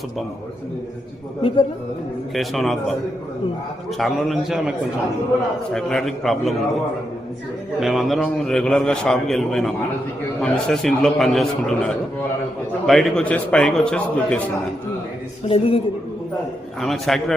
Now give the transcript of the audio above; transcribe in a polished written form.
సుబ్బమ్మ. మీ పేరు? కేశవనాథ్ బాబు. చాలా రోజుల నుంచి ఆమె కొంచెం సైక్రాటిక్ ప్రాబ్లం ఉంది. మేమందరం రెగ్యులర్గా షాప్కి వెళ్ళిపోయినాము. మా మిస్సెస్ ఇంట్లో పని చేసుకుంటున్నారు. బయటకు వచ్చేసి పైకి వచ్చేసి దూకేసింది. అంటే ఎందుకు? ఆమె సైక్రాటిక్.